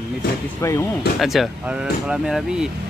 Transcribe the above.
मैं सेटिस्फाई हूँ। अच्छा। और थोड़ा मेरा भी।